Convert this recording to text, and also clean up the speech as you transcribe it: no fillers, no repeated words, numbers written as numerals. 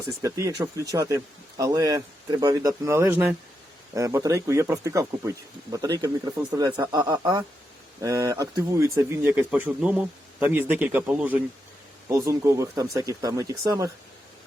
Із 5, якщо включати, але треба віддати належне. Батарейку я провтикав купити. Батарейка в мікрофон вставляється ААА, активується він якось по-чудному. Там є декілька положень ползункових, там всяких там этих самих.